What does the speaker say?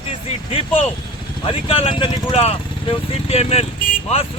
Depot అధికారులందరినీ కూడా మేము CPML mass.